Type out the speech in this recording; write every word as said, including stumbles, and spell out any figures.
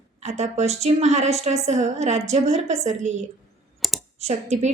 आता पश्चिम महाराष्ट्रासह राज्यभर पसरली आहे. शक्तिपीठ.